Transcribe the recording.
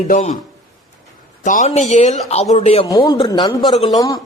தானியேல் அவருடைய 3 நண்பர்களும்.